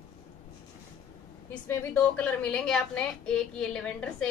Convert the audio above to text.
इसमें भी दो कलर मिलेंगे आपने, एक ये लेवेंडर से।